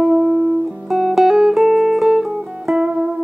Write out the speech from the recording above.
(no speech)